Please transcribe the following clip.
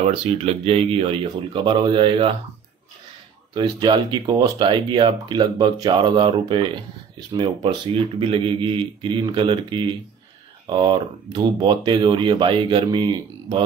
Seat लग जाएगी और ये फुल कवर हो जाएगा। तो इस जाल की कॉस्ट आएगी आपकी लगभग 4000 रुपये। इसमें ऊपर सीट भी लगेगी ग्रीन कलर की। और धूप बहुत तेज़ हो रही है भाई, गर्मी बहुत।